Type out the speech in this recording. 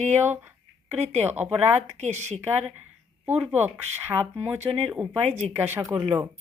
স্বীয়কৃত অপরাধকে স্বীকার পূর্বক শাপমোচনের উপায় জিজ্ঞাসা করল।